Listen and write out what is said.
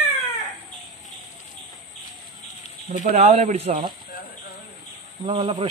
നമ്മളിപ്പോൾ രാവിലെ പിടിച്ചതാണ്. നമ്മൾ നല്ല ഫ്രഷ്.